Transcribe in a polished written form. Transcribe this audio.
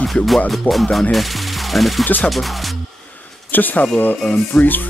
Keep it right at the bottom down here. And if we just have a breeze.